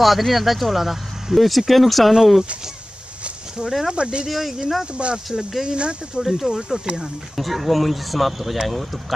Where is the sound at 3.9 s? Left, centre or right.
Right.